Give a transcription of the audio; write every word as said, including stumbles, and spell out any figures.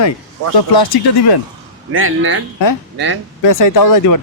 নাই তো প্লাস্টিকটা দিবেন? নেন নেন। হ্যাঁ। নেন। পেশাই তাও যাইতে পারতেন।